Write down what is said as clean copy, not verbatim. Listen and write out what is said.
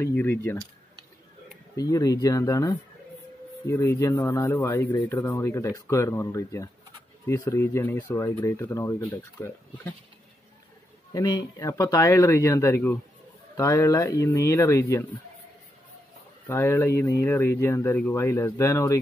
ഈ റീജിയൻ. അപ്പോൾ ഈ റീജിയൻ എന്താണ്? ഈ റീജിയൻ എന്ന് പറഞ്ഞാൽ y greater than or equal x square എന്ന് പറഞ്ഞ region. This region is y greater than or equal x square. Okay, ഇനി അപ്പോൾ താഴെയുള്ള റീജിയൻ എന്തായിരിക്കും? താഴെയുള്ള ഈ നീല റീജിയൻ എന്തായിരിക്കും? Y less than or